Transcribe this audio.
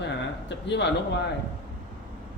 หาจะพี่บ่าวนกไว้